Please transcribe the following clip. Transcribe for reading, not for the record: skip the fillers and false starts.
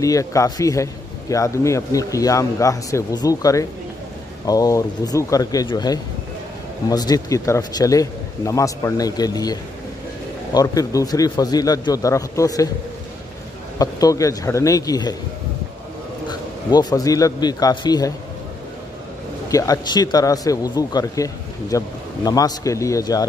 लिए काफ़ी है कि आदमी अपनी क़ियाम गाह से वुज़ू करे और वुज़ू करके जो है मस्जिद की तरफ चले नमाज़ पढ़ने के लिए। और फिर दूसरी फजीलत जो दरख्तों से पत्तों के झड़ने की है, वो फजीलत भी काफ़ी है कि अच्छी तरह से वुज़ू करके जब नमाज के लिए जा।